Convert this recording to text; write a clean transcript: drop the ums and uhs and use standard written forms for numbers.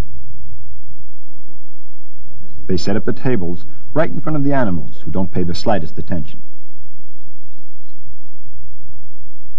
They set up the tables right in front of the animals, who don't pay the slightest attention.